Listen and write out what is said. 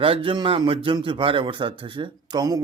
રાજ્યમાં મધ્યમથી ભારે વરસાદ થશે, તો અમુક.